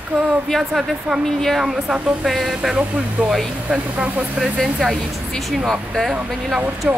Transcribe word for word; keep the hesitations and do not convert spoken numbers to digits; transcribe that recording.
Că viața de familie am lăsat-o pe, pe locul doi, pentru că am fost prezenți aici zi și noapte, am venit la orice.